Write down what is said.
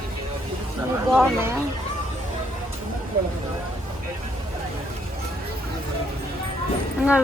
ఇవి బాగున్నాయా? ఇంకా.